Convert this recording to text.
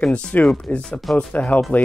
soup is supposed to help lay